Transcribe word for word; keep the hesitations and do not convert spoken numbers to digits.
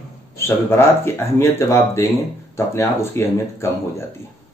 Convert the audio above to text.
शब बारात की अहमियत जब आप देंगे तो अपने आप उसकी अहमियत कम हो जाती है।